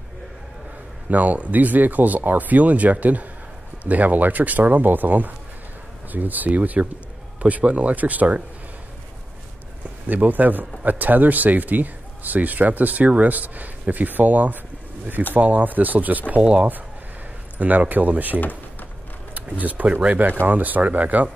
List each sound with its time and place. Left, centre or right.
1.1 s speech: right
10.0 s speech: right
16.3 s speech: right
17.6 s speech: right
18.4 s a sound: left
19.3 s speech: right